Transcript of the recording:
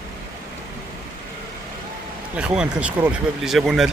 الاخوان كنشكروا الحباب اللي جابوا لنا.